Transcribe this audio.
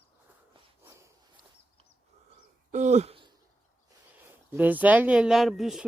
Bezelyeler bir sürü.